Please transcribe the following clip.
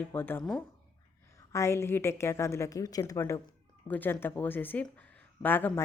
పోదాము. Oil heat ఎక్కాక అందులోకి చింతపండు గుజ్జంతా పోసేసి బాగా.